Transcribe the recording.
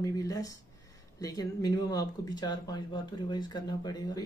May be less, लेकिन minimum आपको भी 4-5 बार तो रिवाइज करना पड़ेगा।